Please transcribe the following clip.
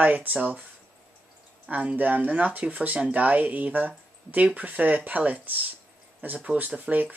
By itself. And they're not too fussy on diet either. Do prefer pellets as opposed to flake.